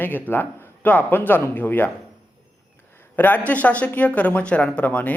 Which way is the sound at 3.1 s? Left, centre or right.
Left.